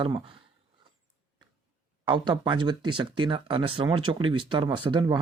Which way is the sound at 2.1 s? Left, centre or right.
Centre.